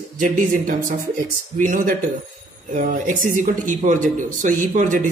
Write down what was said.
Z is in terms of x. We know that x is equal to e power z. So e power z is